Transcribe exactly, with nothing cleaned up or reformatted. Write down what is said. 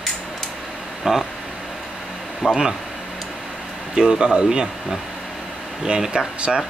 Đó, bóng nè, chưa có thử nha. Nè, dây nó cắt sát.